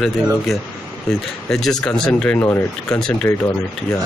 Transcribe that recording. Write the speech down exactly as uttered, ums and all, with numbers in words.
Everything okay. Let's just concentrate on it. Concentrate on it. Yeah.